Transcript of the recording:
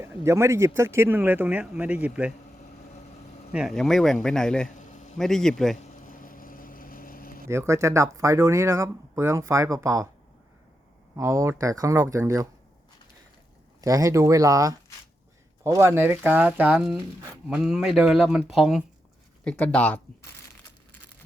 ยังไม่ได้หยิบสักชิ้นหนึ่งเลยตรงเนี้ยไม่ได้หยิบเลย เนี่ยยังไม่แหว่งไปไหนเลย ไม่ได้หยิบเลย เดี๋ยวก็จะดับไฟดวงนี้แล้วครับ เปลืองไฟเปล่าๆเอาแต่ข้างนอกอย่างเดียว จะให้ดูเวลา เพราะว่านาฬิกาอาจารย์มันไม่เดินแล้วมันพองเป็นกระดาษ